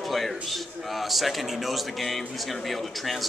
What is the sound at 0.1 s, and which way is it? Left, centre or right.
A man's voice, centre.